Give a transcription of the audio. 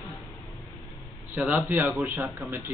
ശതാബ്ദി ആഘോഷ കമ്മിറ്റി.